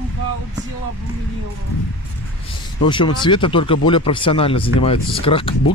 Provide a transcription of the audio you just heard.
Обалдела, обомлела. В общем, Света только более профессионально занимается скрапбукингом.